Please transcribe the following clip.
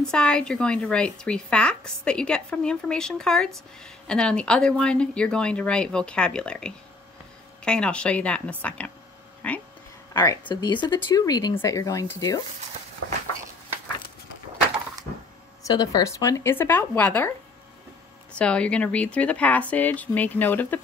Side, you're going to write three facts that you get from the information cards, and then on the other one, you're going to write vocabulary. Okay, and I'll show you that in a second. Okay, all right, so these are the two readings that you're going to do. So the first one is about weather. So you're going to read through the passage, make note of the